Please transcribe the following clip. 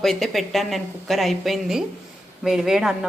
అయితే పెట్టాను నేను, కుక్కర్ అయిపోయింది. వేడి వేడి అన్నం.